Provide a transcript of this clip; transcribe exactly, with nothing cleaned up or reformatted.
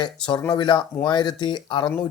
സ്വർണ്ണവില മൂവായിരത്തി അറുന്നൂറ്റി.